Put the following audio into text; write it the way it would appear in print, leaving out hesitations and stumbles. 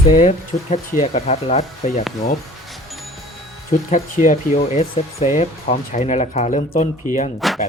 เซฟชุดแคชเชียร์กระทัดรัดประหยัดงบ ชุดแคชเชียร์ POS Safe Safe พร้อมใช้ในราคาเริ่มต้นเพียง